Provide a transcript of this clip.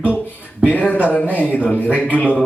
ಬೇರೆ ಥರನೇ ಇದರಲ್ಲಿ ರೆಗ್ಯುಲರ್.